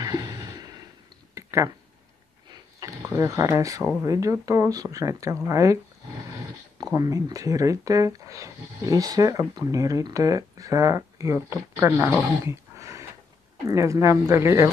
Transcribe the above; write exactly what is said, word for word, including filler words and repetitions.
Така. Ако ви е харесало видеото, сложете лайк, коментирайте и се абонирайте за YouTube канала ми. Не знам дали е.